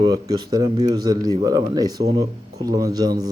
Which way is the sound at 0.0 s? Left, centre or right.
Centre.